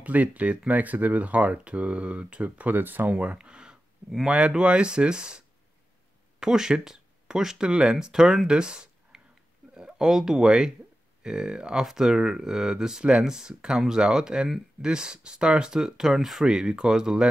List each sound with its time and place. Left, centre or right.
0.0 s speech: right
3.3 s a sound: centre
4.3 s speech: centre
6.4 s speech: centre
8.5 s a sound: centre
9.8 s speech: centre